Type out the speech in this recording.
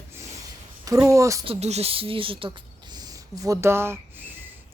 Просто дуже свіжо так вода.